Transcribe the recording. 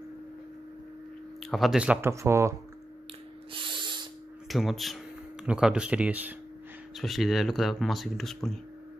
I've had this laptop for 2 months. Look how dusty it is. Especially there, look at that massive dust bunny.